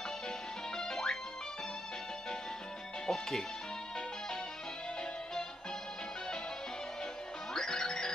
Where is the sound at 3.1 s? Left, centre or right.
Centre.